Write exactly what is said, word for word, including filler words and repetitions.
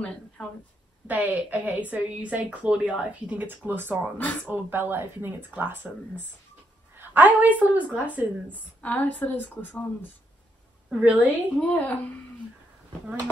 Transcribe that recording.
How they, okay, so you say Claudia if you think it's Glassons, or Bella if you think it's Glassons. I always thought it was Glassons. I always thought it was Glassons. Really? Yeah. Oh my